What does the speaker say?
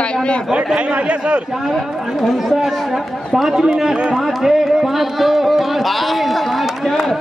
Time आ गया sir. 4 59, 5 minute, 5 1, 5 2, 5 3, 5 4।